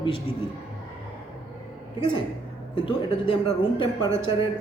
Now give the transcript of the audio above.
20 degree, ঠিক আছে? কিন্তু এটা যদি আমরা রুম টেম্পারেচারের